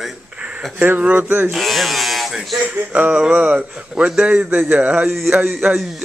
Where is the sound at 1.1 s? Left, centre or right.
Right.